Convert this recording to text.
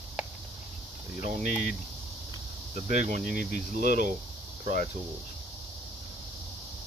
You don't need the big one, you need these little pry tools.